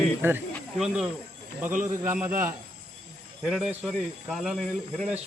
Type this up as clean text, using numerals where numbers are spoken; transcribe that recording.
ಈ ಒಂದು ಬಗಲೂರು ಗ್ರಾಮದ ಹಿರಡೇಶ್ವರಿ ಕಾಲೋನಿ.